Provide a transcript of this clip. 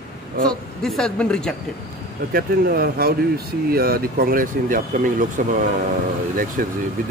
So this has been rejected. Captain, how do you see the Congress in the upcoming Lok Sabha elections? With